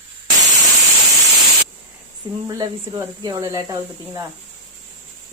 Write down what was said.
சிம்மில் விசில் வரதுக்கு எவ்வளோ லேட் ஆகுது பார்த்தீங்களா?